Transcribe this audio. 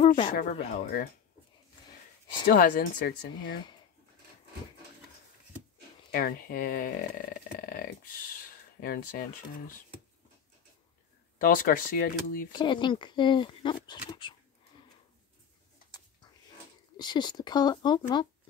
Trevor Bauer. Still has inserts in here. Aaron Hicks. Aaron Sanchez. Dallas Garcia, I do believe. Okay, I think the... No, it's the next one. This is the color. Oh, no.